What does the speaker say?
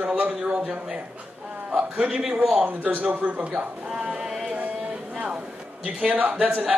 An 11-year-old young man. Could you be wrong that there's no proof of God? No. You cannot. That's an